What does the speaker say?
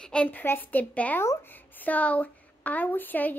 And press the bell. So I will show you.